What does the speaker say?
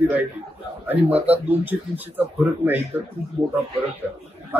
राहिली आणि मतात 200-300चा फरक नाही तर खूप मोठा फरक आहे. हा.